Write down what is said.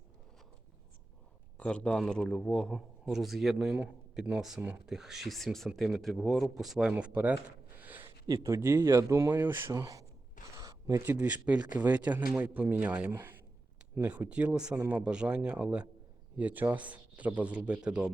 Кардан рульового роз'єднуємо, підносимо тих 6-7 см вгору, посуваємо вперед. І тоді, я думаю, що ми ті дві шпильки витягнемо і поміняємо. Не хотілося, нема бажання, але є час, треба зробити добре.